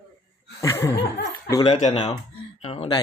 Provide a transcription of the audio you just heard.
ดูแล้วจะหนาว เอาได้